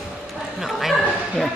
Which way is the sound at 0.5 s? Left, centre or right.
Centre.